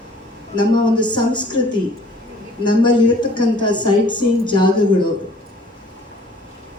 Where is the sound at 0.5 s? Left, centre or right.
Centre.